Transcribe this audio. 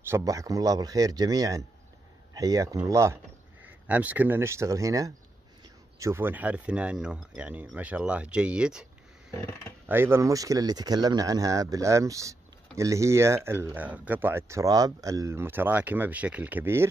صبحكم الله بالخير جميعا، حياكم الله. أمس كنا نشتغل هنا، تشوفون حرثنا أنه يعني ما شاء الله جيد. أيضا المشكلة اللي تكلمنا عنها بالأمس اللي هي قطع التراب المتراكمة بشكل كبير.